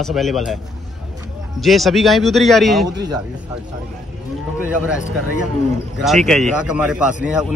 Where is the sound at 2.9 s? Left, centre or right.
Centre.